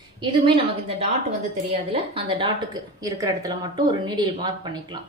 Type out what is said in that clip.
இதுவுமே நமக்கு இந்த டாட் வந்து தெரியாதுல, அந்த டாட்டுக்கு இருக்கிற இடத்துல மட்டும் ஒரு நீடில் மார்க் பண்ணிக்கலாம்.